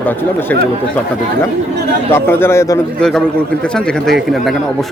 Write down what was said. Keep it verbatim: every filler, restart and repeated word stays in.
করা হচ্ছিল, আমরা সেগুলো তথ্য আপনাদের দিলাম। তো আপনারা যারা এ ধরনের দুধের গাভী গরু কিনতে চান, যেখান থেকে কিনেন না কেন, অবশ্যই।